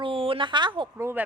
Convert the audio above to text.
รูนะคะ 6 รูแบบ